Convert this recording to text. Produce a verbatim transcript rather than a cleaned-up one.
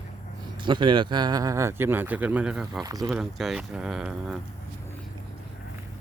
โอเคแหละค่ะคลิปหน้าเจอกันใหม่นะคะขอบคุณทุกกำลังใจค่ะ